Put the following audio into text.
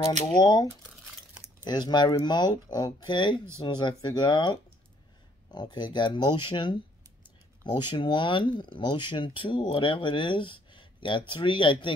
On the wall. Here's my remote. Okay, as soon as I figure out. Okay, got motion, motion 1, motion 2, whatever it is. Got 3, I think.